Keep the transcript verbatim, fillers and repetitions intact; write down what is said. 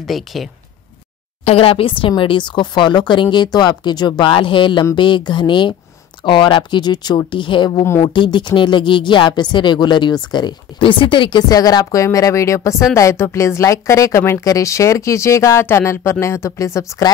देखें। अगर आप इस रेमेडीज़ को फॉलो करेंगे तो आपके जो बाल है लंबे, घने और आपकी जो चोटी है वो मोटी दिखने लगेगी। आप इसे रेगुलर यूज़ करें। तो इसी तरीके से अगर आपको ये मेरा वीडियो पसंद आए तो प्लीज़ लाइक करें, कमेंट करें, शेयर कीजिएगा। चैनल पर नए हो तो प्लीज़ सब्सक्राइब।